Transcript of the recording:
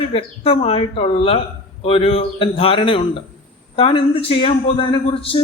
വ്യക്തമായിട്ടുള്ള ഒരു ധാരണയുണ്ട്. താൻ എന്ത് ചെയ്യാൻ പോകുന്നതിനെക്കുറിച്ച്.